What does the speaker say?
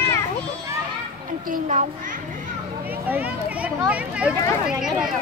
Anh Kiên đâu? Ê, chắc có. Ê, chắc có thằng này ở đây.